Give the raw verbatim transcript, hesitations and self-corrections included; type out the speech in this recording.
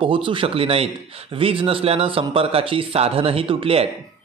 पोहोचू शकली नाहीत. वीज नसल्यानं संपर्काची साधनही तुटली आहेत.